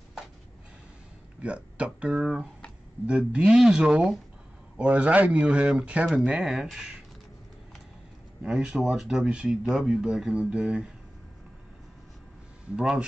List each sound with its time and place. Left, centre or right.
1.4 s speech: centre
8.5 s speech: centre